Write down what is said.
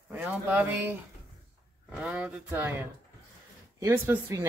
Well, Bubby, I don't know what to tell you. He was supposed to be